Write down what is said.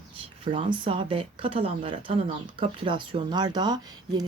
Fransa ve Katalanlara tanınan kapitülasyonlar da yeni.